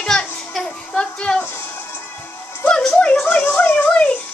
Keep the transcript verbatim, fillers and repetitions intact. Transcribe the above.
Got knocked out. Hoi, hoi, hoi, hoi, hoi.